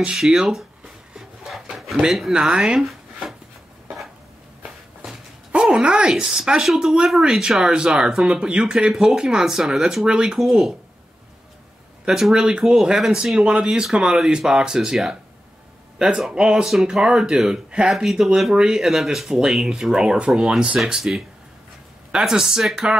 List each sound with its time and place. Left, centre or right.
0.2 s drawer open or close: centre
2.3 s speech: centre
2.8 s a sound: centre
5.5 s speech: centre
10.4 s speech: centre
12.1 s speech: centre
16.2 s speech: centre